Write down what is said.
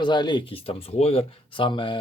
Взагалі якийсь там зговір саме.